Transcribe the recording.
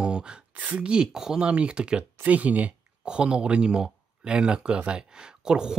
次、コナミ行くときはぜひね、この俺にも連絡ください。これ。